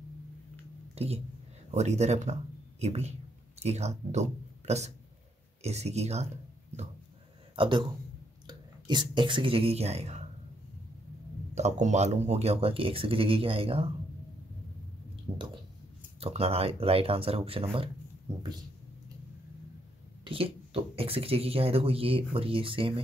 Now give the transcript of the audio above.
ठीक है, और इधर है अपना AB की घात 2 प्लस AC की घात 2। अब देखो इस x की जगह क्या आएगा, तो आपको मालूम हो गया होगा कि x की जगह क्या आएगा, 2। तो अपना राइट आंसर है option number B. ठीक है, तो x की जगह क्या है, देखो ये और ये सेम है।